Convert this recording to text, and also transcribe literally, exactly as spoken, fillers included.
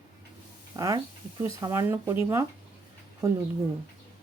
আর একটু সামান্য পরিমাপ হলুদ গুঁড়ো।